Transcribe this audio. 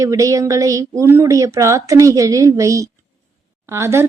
விடயங்களை உன்னுடைய பிரார்த்தனைகளில் வை.